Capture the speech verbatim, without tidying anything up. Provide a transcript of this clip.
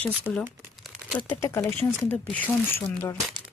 গুলো প্রত্যেকটা কালেকশনস কিন্তু ভীষণ সুন্দর।